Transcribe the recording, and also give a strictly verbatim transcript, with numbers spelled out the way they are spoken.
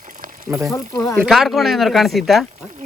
ಮತ್ತೆ ಇಲ್ಲಿ ಕಾಡ್ಕೋಣ ಏನಾದ್ರು ಕಾಣಿಸಿತ್ತಾ?